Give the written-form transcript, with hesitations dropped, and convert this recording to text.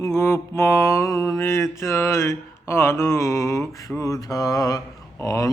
গোপনে চাই আলোক সুধা।